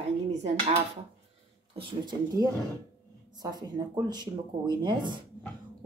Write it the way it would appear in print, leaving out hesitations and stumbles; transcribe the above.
عيني ميزان عارفه اشنو تندير. صافي هنا كلشي المكونات.